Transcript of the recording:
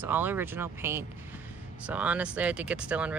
It's all original paint. So honestly, I think it's still in